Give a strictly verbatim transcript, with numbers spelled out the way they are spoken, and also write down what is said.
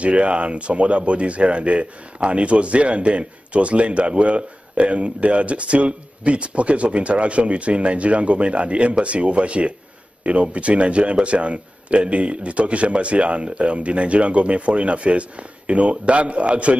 Nigeria and some other bodies here and there. And it was there and then it was learned that, well, um, there are still bits, pockets of interaction between Nigerian government and the embassy over here, you know, between Nigerian embassy and uh, the, the Turkish embassy and um, the Nigerian government foreign affairs. You know, that actually